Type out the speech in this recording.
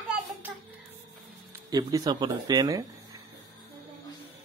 எப்படி சாப்பிட்றது தேனு?